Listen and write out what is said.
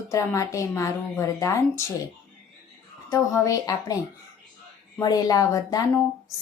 માટે મારું વરદાન છે. તો હવે આપણે મળેલા વરદાનો.